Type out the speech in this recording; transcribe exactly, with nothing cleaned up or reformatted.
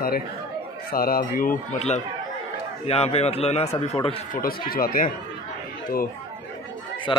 सारे सारा व्यू, मतलब यहाँ पे मतलब ना सभी फोटो फोटोज खिंचवाते हैं तो सारा।